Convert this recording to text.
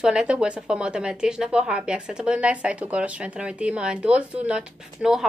Let the words of our mouth and meditation of our heart be acceptable in thy sight, O God, our strength and our Redeemer. And those who do not know how